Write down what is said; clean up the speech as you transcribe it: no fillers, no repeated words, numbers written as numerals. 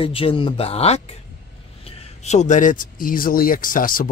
In the back so that it's easily accessible.